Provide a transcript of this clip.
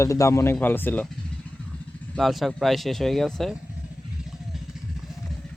দাম অনেক ভালো ছিল। লাল শাক প্রায় শেষ হয়ে গেছে।